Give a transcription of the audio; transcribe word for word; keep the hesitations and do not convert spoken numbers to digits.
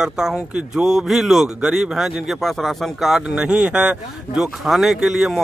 करता हूं कि जो भी लोग गरीब हैं, जिनके पास राशन कार्ड नहीं है, जो खाने के लिए।